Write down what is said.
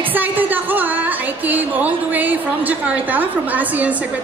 Excited ako ah. I came all the way from Jakarta, from ASEAN Secretariat.